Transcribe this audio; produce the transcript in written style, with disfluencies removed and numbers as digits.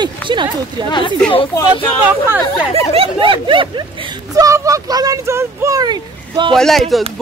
She na 2 3. I think 2 4 class and it was boring. But it was.